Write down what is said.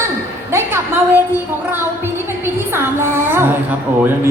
ได้กลับมาเวทีของเราปีนี้เป็นปีที่ 3 แล้ว ใช่ครับโอ้ยังดี